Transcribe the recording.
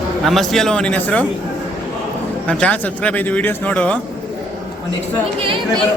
ನಮಸ್ತೆ ಅಲ್ವಾ ನಿನ್ನ ಹೆಸರು? ನಮ್ಮ ಚಾನಲ್ ಸಬ್ಸ್ಕ್ರೈಬ್ ಐದು, ವೀಡಿಯೋಸ್ ನೋಡು. ಒಂದು ಎಕ್ಸ್ಟ್ರಾ.